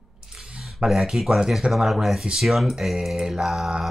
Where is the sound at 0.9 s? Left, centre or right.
Centre.